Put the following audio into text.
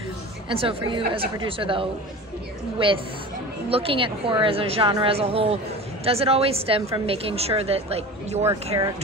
And so for you as a producer, though, with looking at horror as a genre as a whole, does it always stem from making sure that like your character